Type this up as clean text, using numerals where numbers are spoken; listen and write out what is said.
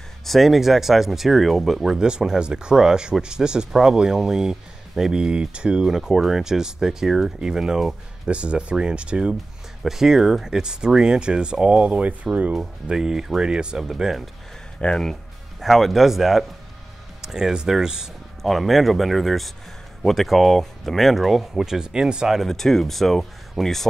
Same exact size material, but where this one has the crush, which this is probably only maybe 2 1/4 inches thick here, even though this is a 3-inch tube. But here it's 3 inches all the way through the radius of the bend. And how it does that is there's, on a mandrel bender, there's what they call the mandrel, which is inside of the tube. So when you